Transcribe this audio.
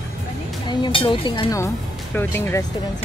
Ayun yung floating ano, floating restaurant.